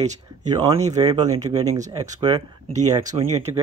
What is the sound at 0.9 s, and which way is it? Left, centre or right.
Speech, centre.